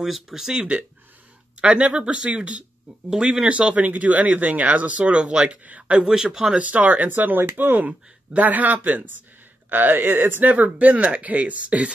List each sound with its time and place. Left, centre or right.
0.0 s speech: centre
1.6 s speech: right
3.1 s speech: centre; by 5.1 s right
5.1 s speech: centre
6.6 s speech: right
10.4 s speech: right